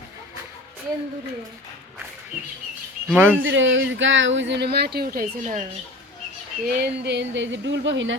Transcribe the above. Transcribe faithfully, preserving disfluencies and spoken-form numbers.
এন্দুরে। এন্দুরে ওই গা ওই জন্য মাটি উঠাইছে না, এন্দে এন্দে এই যে ডুল বহিনা।